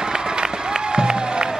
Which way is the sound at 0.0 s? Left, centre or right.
Right.